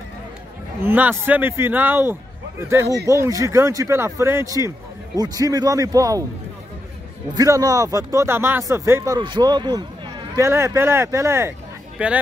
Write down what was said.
Na semifinal, derrubou um gigante pela frente, o time do Amipol. O Vila Nova, toda a massa veio para o jogo. Pelé, Pelé, Pelé. Pelé.